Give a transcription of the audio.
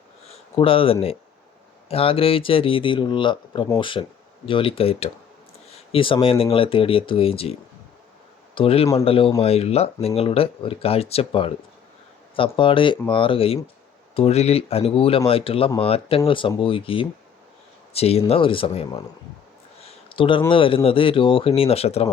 കൂടാതെ തന്നെ ആഗ്രഹിച്ച രീതിയിലുള്ള പ്രൊമോഷൻ, ജോലിക്കയറ്റം ഈ സമയം നിങ്ങളെ തേടിയെത്തുകയും ചെയ്യും. തൊഴിൽ മണ്ഡലവുമായുള്ള നിങ്ങളുടെ ഒരു കാഴ്ചപ്പാട് അപ്പാടെ മാറുകയും തൊഴിലിൽ അനുകൂലമായിട്ടുള്ള മാറ്റങ്ങൾ സംഭവിക്കുകയും ചെയ്യുന്ന ഒരു സമയമാണ്. തുടർന്ന് വരുന്നത് രോഹിണി നക്ഷത്രമാണ്.